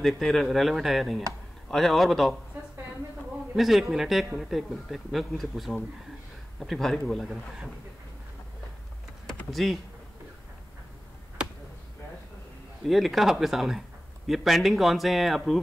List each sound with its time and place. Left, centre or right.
0.2 s speech: centre
2.5 s a sound: right
3.5 s speech: centre
9.5 s speech: centre
12.8 s speech: centre